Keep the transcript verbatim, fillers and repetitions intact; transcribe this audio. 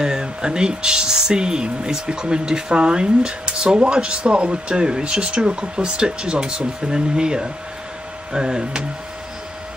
Um, and each seam is becoming defined. So what I just thought I would do is just do a couple of stitches on something in here. Um,